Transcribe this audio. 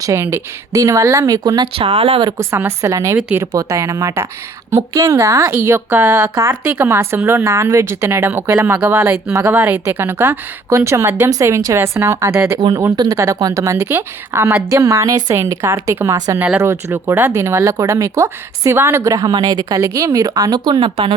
చేయండి. దీనివల్ల మీకున్న చాలా వరకు సమస్యలు అనేవి తీరిపోతాయి అన్నమాట. ముఖ్యంగా ఈ యొక్క కార్తీక మాసంలో నాన్ వెజ్ తినడం, ఒకవేళ మగవారైతే కనుక కొంచెం మద్యం సేవించే వ్యసనం అదే ఉంటుంది కదా కొంతమందికి, ఆ మద్యం మానేసేయండి కార్తీక మాసం నెల రోజులు కూడా. దీనివల్ల కూడా మీకు శివానుగ్రహం అనేది కలిగి మీరు అనుకున్న పనులు.